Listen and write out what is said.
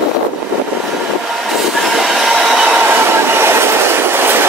(no speech)